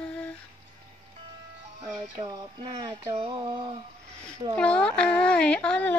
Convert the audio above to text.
รอจอบหน้าจอ รออ้ายออน